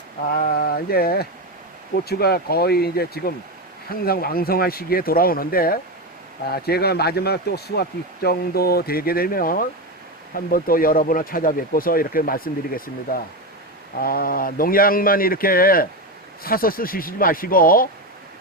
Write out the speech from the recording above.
이제 고추가 거의 이제 지금 항상 왕성한 시기에 돌아오는데, 제가 마지막 또 수확기 정도 되게 되면 한번 또 여러분을 찾아뵙고서 이렇게 말씀드리겠습니다. 농약만 이렇게 사서 쓰시지 마시고.